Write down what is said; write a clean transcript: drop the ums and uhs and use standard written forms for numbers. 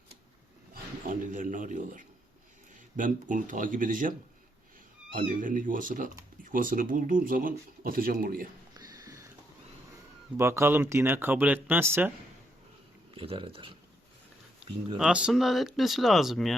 Annelerini arıyorlar. Ben onu takip edeceğim. Annelerinin yuvasını bulduğum zaman atacağım oraya. Bakalım yine kabul etmezse. Eder eder. Bilmiyorum. Aslında etmesi lazım ya.